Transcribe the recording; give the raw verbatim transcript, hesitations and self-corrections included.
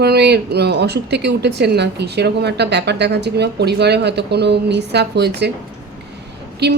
অসুখ থেকে উঠেছেন নাকি, সেরকম একটা ব্যাপার দেখাচ্ছে, কিংবা পরিবারে হয়তো কোনো মিসহ্যাপ হয়েছে, কিংবা।